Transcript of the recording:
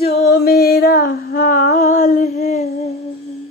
जो मेरा हाल है।